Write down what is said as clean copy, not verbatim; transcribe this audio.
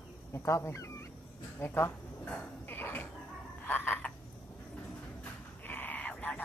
Makeup ni. Makeup.